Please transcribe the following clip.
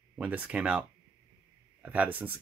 when this came out. I've had it since it